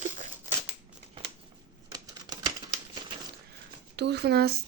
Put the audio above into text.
Тут у нас.